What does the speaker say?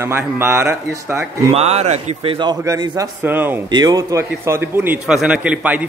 Mas Mara está aqui. Mara que fez a organização. Eu tô aqui só de bonito, fazendo aquele pai de